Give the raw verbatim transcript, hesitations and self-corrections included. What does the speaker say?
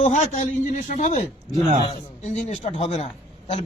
হয় তাহলে engine start হবে? জি না। ইঞ্জিন স্টার্ট হবে না। তাহলে।